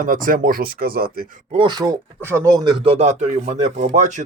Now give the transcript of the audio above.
На це можу сказати. Прошу шановних донаторів мене пробачити.